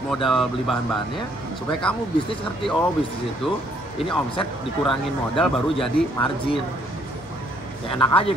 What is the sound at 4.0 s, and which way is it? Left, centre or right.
Speech, centre.